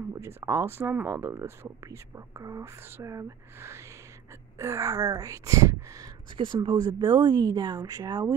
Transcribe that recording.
which is awesome, although this little piece broke off, sad. Alright, let's get some posability down, shall we?